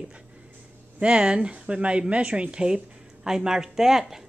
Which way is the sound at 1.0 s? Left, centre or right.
Right.